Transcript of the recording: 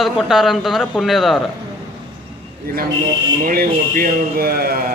ಕೊಟ್ಟಾರ ಅಂತಂದ್ರೆ ಪುಣ್ಯದವ್ರ. ಈಗ ನಮ್ಮ ಮುನೋಳಿ OP ಅವ್ರದ್ದು.